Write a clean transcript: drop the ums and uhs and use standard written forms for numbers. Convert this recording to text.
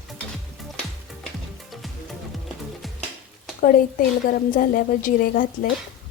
कढईत तेल गरम झाल्यावर जिरे घातलेत.